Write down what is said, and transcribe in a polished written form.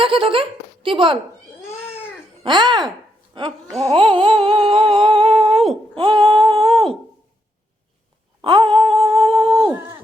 দেখে তোকে, তুই বল। হ্যাঁ, ও ও ও ও ও ও ও।